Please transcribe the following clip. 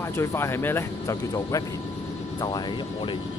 最快係咩呢？就叫做 Rapid，就係喺我哋。